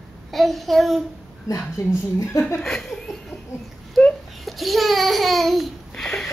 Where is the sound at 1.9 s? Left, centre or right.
Left.